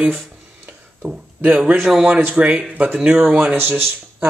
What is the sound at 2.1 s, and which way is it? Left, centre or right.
Speech, right.